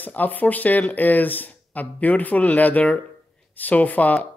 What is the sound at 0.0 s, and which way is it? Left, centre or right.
Speech, left.